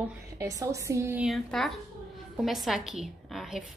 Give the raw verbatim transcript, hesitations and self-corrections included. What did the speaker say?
É salsinha, tá? Vou começar aqui a